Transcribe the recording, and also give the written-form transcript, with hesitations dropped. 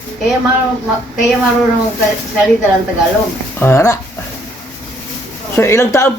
Kaya marunong salita ng Tagalog. Ara. So ilang taon